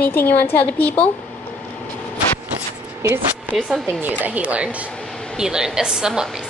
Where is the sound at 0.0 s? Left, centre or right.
Left.